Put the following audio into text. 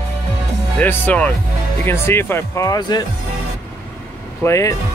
This song. You can see if I pause it, play it.